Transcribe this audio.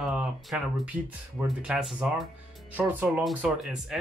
Kind of repeat where the classes are. Shortsword, longsword is